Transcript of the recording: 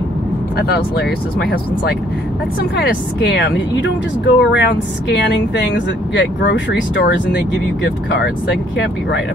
I thought it was hilarious because my husband's like, that's some kind of scam. You don't just go around scanning things at grocery stores and they give you gift cards. Like, it can't be right.